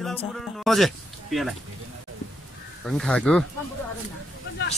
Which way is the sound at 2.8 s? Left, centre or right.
Centre.